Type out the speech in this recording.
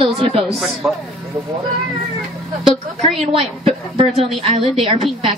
Those hippos. The gray and white birds on the island, they are pink back.